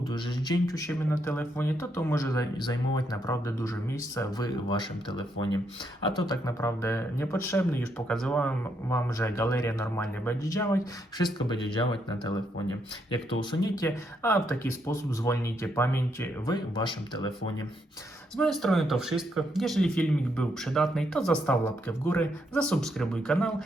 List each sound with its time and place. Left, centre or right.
0.1 s speech: centre
13.4 s speech: centre
18.3 s speech: centre